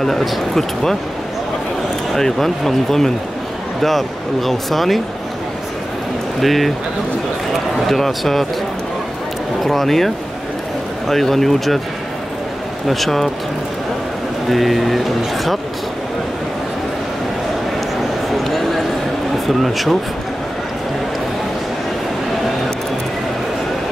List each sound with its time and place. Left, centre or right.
0.0 s speech: centre
2.1 s speech: centre
6.4 s speech: centre
7.9 s speech: centre
9.6 s speech: centre
12.8 s speech: centre
14.5 s speech: centre
19.4 s speech: centre